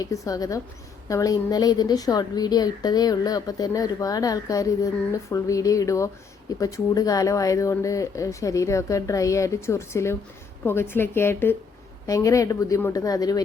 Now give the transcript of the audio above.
സ്വാഗതം. നമ്മൾ ഇന്നലെ ഇതിന്റെ ഷോർട്ട് വീഡിയോ ഇട്ടതേ ഉള്ളൂ. അപ്പോൾ തന്നെ ഒരുപാട് ആൾക്കാർ ഇതിന് ഫുൾ വീഡിയോ ഇടുവോ, ഇപ്പോൾ ചൂട് കാലമായതുകൊണ്ട് ശരീരമൊക്കെ ഡ്രൈ ആയിട്ട് ചൊറിച്ചിലും പുകച്ചിലൊക്കെ ആയിട്ട് ഭയങ്കരമായിട്ട് ബുദ്ധിമുട്ടുന്ന അതിന്.